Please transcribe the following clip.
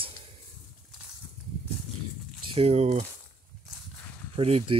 Two pretty